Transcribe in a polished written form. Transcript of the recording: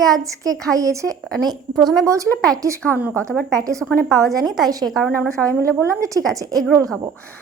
আজকে খাইয়েছে, মানে প্রথমে বলছিল প্যাটিস খাওয়ানোর কথা, বাট প্যাটিস ওখানে পাওয়া যায়নি, তাই সে কারণে আমরা সবাই মিলে বললাম যে ঠিক আছে এগরোল খাবো।